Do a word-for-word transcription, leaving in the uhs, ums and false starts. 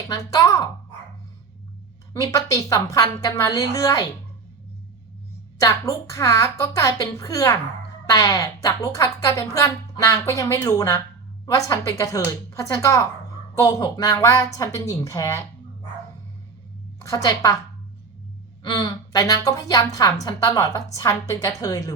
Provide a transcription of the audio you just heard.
นั้นก็ มีปฏิสัมพันธ์กันมาเรื่อยๆ จากลูกค้าก็กลายเป็นเพื่อน แต่จากลูกค้าก็กลายเป็นเพื่อน นางก็ยังไม่รู้นะ ว่าฉันเป็นกระเทย เพราะฉันก็โกหกนางว่าฉันเป็นหญิงแท้ เข้าใจปะ อืม แต่นางก็พยายามถามฉันตลอดว่าฉันเป็นกระเทยหรือ